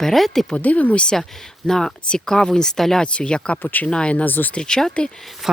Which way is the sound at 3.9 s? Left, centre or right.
Left.